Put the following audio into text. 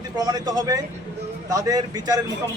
প্রমাণিত হবে তাদের বিচারের মুখোমুখি।